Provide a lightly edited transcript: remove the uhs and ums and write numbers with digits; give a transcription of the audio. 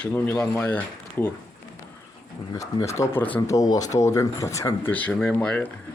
Тишину Мілан має таку не 100%, а 101% тишини має.